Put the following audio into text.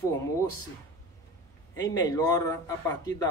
Formou-se em melhora a partir da